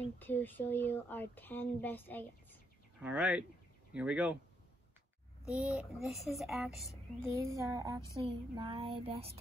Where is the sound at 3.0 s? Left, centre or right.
Centre.